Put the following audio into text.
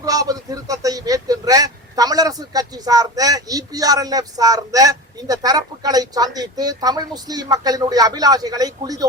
மூன்றாவது திருத்தத்தை ஏற்கின்ற தமிழரசு கட்சி சார்ந்த EPRLF சார்ந்த இந்த தரப்புகளை சந்தித்து தமிழ் முஸ்லிம் மக்களினுடைய அபிலாஷைகளை குழி.